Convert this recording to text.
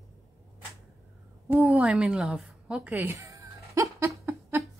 Oh, I'm in love. Okay.